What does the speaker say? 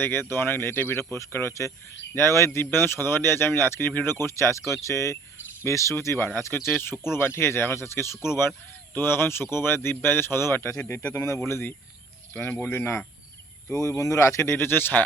থেকে তো অনেক লেটে ভিডিও পোস্ট করা হচ্ছে। যাই হোক, দিব্যাঙ্গ সদরঘাটে আছে। আমি আজকে যে ভিডিও করছি, আজকে হচ্ছে বৃহস্পতিবার, আজকে হচ্ছে শুক্রবার, ঠিক আছে? এখন আজকে শুক্রবার, তো এখন শুক্রবারে দিব্যা আছে সদরঘাটটা আছে। ডেটটা তোমাদের বলে দিই, তো আমি বললি না। তো বন্ধুরা, আজকে ডেট হচ্ছে